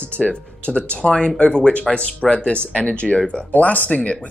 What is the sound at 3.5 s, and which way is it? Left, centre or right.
Speech, left.